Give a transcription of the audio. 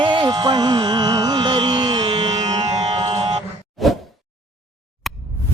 Pandari.